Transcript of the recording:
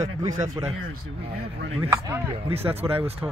At least that's what I was told.